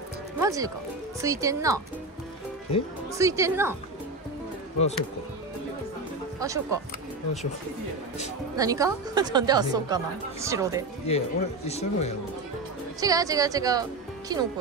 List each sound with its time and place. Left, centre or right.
0.4 s a woman's voice: centre
3.2 s a woman's voice: centre
6.4 s a woman's voice: centre
8.5 s a woman's voice: centre
11.1 s speech: centre
13.0 s a woman's voice: centre